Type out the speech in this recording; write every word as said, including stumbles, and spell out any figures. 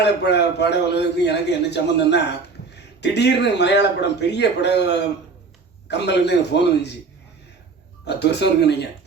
பட பட உலகுக்கும் எனக்கு என்ன சம்மந்தம்னா, திடீர்னு மலையாள படம் பெரிய பட கம்பல்லேருந்து எனக்கு ஃபோன் வந்துச்சு. பத்து வருஷம் இருக்கு நினைக்கிறேன்.